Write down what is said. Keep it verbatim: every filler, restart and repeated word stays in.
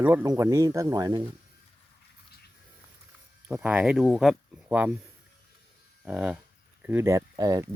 ลดลงกว่านี้สักหน่อยนึง ก็ถ่ายให้ดูครับความ เอ่อคือแดดเอ่อ